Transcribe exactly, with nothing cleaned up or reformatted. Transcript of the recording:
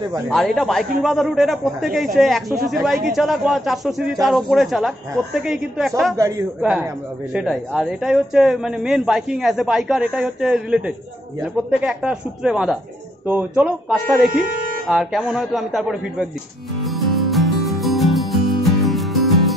আর এটা biking Brotherhood, এটা প্রত্যেকেই সে একশো সিসির বাইকই চালাক বা চারশো সিসি তার উপরে চালাক, প্রত্যেকেই কিন্তু একটা গাড়ি হ্যাঁ, সেটাই। আর এটাই হচ্ছে মানে main biking as a biker, এটাই হচ্ছে রিলেটেড, মানে প্রত্যেকে একটা সূত্রে বাঁধা। তো চলো কাজটা দেখি আর কেমন হয়তো আমি তারপরে ফিডব্যাক দিই।